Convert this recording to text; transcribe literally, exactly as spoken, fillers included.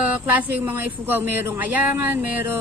Klase yung mga Ifugao, merong Ayangan, merong